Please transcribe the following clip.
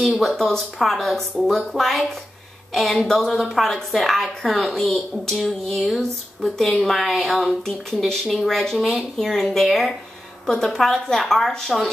See what those products look like, and those are the products that I currently do use within my deep conditioning regimen here and there. But the products that are shown